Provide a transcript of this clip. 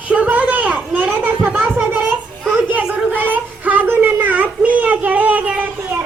ಶುಭೋದಯ ನೆರೆದ ಸಭಾಸದರೇ, ಪೂಜ್ಯ ಗುರುಗಳೇ ಹಾಗೂ ನನ್ನ ಆತ್ಮೀಯ ಗೆಳೆಯ ಗೆಳತಿಯರೇ.